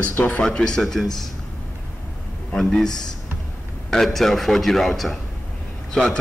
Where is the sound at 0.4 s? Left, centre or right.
Centre.